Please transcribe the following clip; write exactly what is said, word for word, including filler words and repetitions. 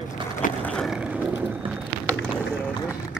Maybe here. Is it over?